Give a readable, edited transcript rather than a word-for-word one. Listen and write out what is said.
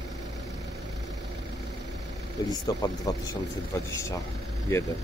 Listopad 2021.